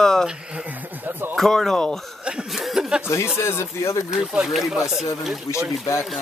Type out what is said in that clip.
Cornhole. So he says if the other group is ready by 7, we should be back.